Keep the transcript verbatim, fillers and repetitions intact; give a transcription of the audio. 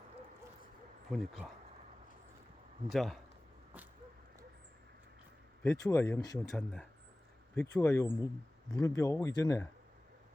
보니까 이제 배추가 영 시원찮네. 배추가 요 무름병 오기 전에.